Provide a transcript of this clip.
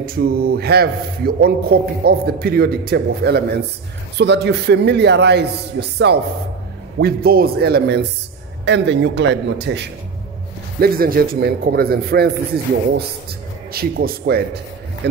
To have your own copy of the periodic table of elements so that you familiarize yourself with those elements and the nuclide notation. Ladies and gentlemen, comrades and friends, this is your host, Chiko Squared.